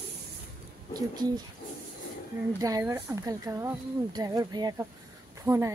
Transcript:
क्योंकि driver uncle का, driver भैया का फ़ोन आया।